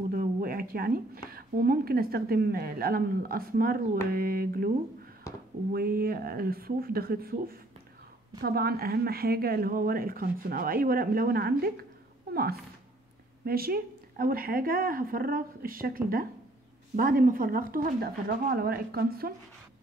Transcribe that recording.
وقعت يعني. وممكن استخدم القلم الأسمر وجلو وصوف، ده خيط صوف. وطبعا اهم حاجة اللي هو ورق الكانسون أو اي ورق ملون عندك، ومقص. ماشي. أول حاجة هفرغ الشكل ده. بعد ما فرغته هبدأ افرغه على ورق الكانسون.